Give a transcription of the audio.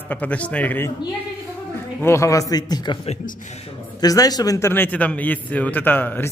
Попадешь на игре. Нет, я не попаду. Логово сытников. Ты же знаешь, что в интернете там есть вот это.